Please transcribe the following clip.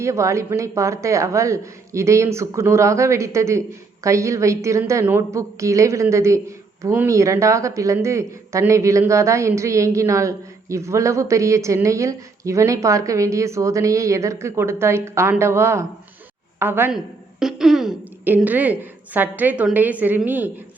வாலிபனைப் பார்த்த அவள் இதயம் சுக்குநூறாக வெடித்தது. கையில் வைத்திருந்த நோட்புக் கீழே விழுந்தது. பூமி இரண்டாகப் பிளந்து தன்னை விழுங்காதா என்று ஏங்கினாள். இவ்வளவு பெரிய சென்னையில் இவனைப் பார்க்க வேண்டிய சோதனையை எதற்குக் கொடுத்தாய் ஆண்டவா? அவன் ம்ம் என்று சற்றே தொண்டையைச் செருமி.